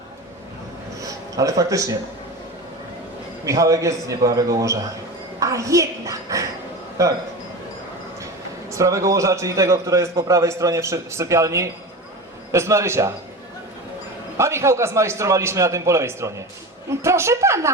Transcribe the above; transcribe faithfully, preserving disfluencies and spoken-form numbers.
Ale faktycznie, Michałek jest z nieprawego łoża. A jednak. Tak. Z prawego łoża, czyli tego, które jest po prawej stronie w, szy- w sypialni, jest Marysia. A Michałka zmajstrowaliśmy na tym po lewej stronie. Proszę pana.